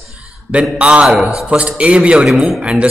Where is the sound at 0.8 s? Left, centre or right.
Centre.